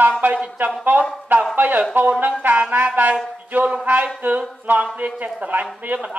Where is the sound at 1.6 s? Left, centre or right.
Right.